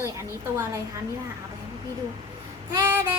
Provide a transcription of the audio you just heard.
อันนี้ตัวอะไรคะมิลาเอาไปให้พี่ๆดู แท้เด